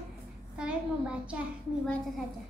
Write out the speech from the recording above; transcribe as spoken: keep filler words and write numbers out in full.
Kalian mau baca, dibaca saja.